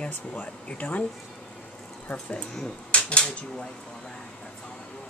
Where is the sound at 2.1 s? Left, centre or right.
Left.